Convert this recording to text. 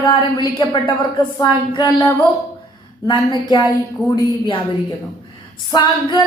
പ്രകാരം വിളിക്കപ്പെട്ടവർക്ക് സകലവും നന്മയ്ക്കായി കൂടി വ്യാപരിക്കുന്നു. സകല.